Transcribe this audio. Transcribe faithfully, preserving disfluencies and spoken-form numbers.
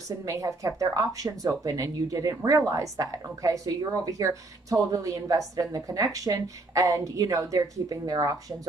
May have kept their options open and you didn't realize that, okay? So you're over here totally invested in the connection and, you know, they're keeping their options